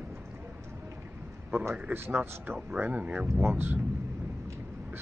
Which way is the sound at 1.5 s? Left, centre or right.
Right.